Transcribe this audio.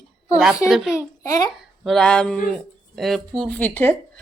রাত্রে পুর পিঠে।